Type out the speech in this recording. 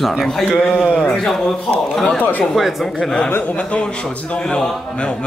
哪儿了？两个。扔下我跑了。到底是不会，怎么可能？我们都手机都没有。